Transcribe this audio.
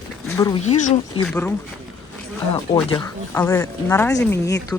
Беру їжу і беру одяг. Але наразі мені тут.